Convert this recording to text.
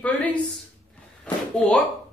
Booties, or